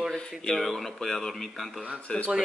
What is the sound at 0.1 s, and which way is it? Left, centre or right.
Speech, centre.